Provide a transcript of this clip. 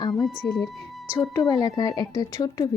আমার ছেলের ছোট্টবেলাকার একটা ছোট্ট।